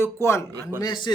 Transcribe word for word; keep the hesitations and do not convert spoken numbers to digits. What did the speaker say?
Call आणि message.